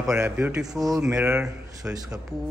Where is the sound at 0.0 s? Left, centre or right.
Centre.